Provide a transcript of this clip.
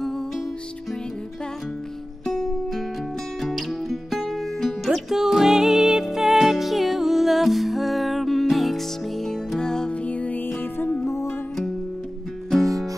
Bring her back. But the way that you love her makes me love you even more.